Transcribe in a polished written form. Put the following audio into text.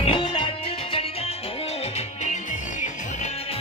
(no speech)